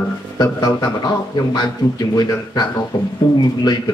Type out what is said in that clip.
ទៅតែម្ដងខ្ញុំបានជួបជាមួយនឹងថ្នាក់ដឹកនាំកំពូលនៃ